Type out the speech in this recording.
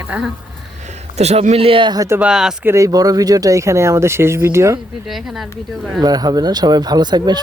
তো সব মিলিয়ে হয়তো বা আজকের এই বড় ভিডিওটা এখানে আমাদের শেষ ভিডিও। ভিডিও এখানে আর ভিডিও করা হবে না। সবাই ভালো থাকবেন।